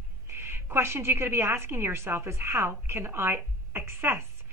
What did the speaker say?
Questions you could be asking yourself is, how can I access